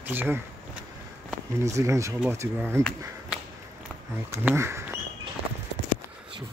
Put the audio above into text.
وننزلها إن شاء الله تباعا على القناة. شوف.